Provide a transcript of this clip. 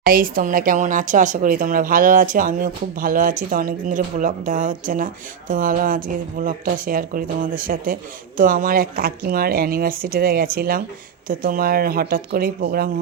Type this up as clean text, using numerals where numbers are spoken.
Guys, তোমরা কেমন আছো? আশা করি তোমরা ভালো আছো। আমিও খুব ভালো আছি। তো অনেকদিন ধরে ব্লগ দেওয়া হচ্ছে না, তো ভাবলাম আজকে ব্লগটা শেয়ার করি তোমাদের সাথে। তো আমার এক কাকিমার অ্যানিভার্সারিতে গেছিলাম। তো তোমার হঠাৎ করেই প্রোগ্রাম।